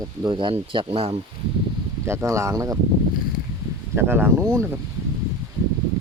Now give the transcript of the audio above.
โดยการจักน้ำ จากข้างหลังนะครับ จากข้างหลังนู้นนะครับ